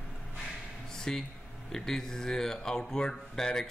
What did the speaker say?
See, it is outward direction.